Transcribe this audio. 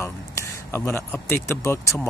I'm going to update the book tomorrow.